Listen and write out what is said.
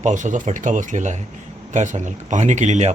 पावसाचा फटका बसलेला आहे, काय सांगाल? पाहणी केलेली आहे.